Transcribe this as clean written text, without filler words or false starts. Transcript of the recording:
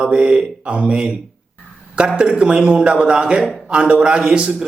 ஆமென். கர்த்தருக்கு மகிமை உண்டாவதாக. ஆண்டவராக இயேசு.